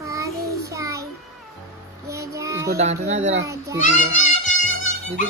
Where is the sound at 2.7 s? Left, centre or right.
Right.